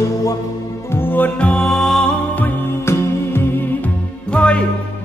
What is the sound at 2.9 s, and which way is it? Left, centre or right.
Music, left.